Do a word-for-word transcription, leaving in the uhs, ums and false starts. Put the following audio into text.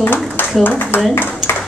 Cool, cool, good.